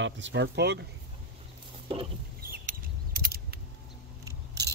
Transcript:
Pop the spark plug.